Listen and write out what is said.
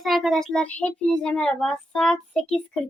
Arkadaşlar, hepinize merhaba. Saat 8.40.